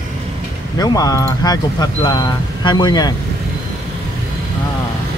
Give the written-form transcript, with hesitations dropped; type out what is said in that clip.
Nếu mà hai cục thịt là 20.000.